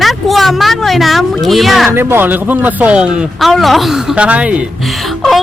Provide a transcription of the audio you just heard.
น่ากลัวมากเลยนะเมื่อกี้อะ โอ้ยไม่ได้บอกเลยเขาเพิ่งมาส่ง เอาเหรอ ใช่ โอ้